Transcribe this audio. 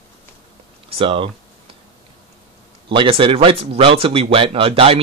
So, like I said, it writes relatively wet.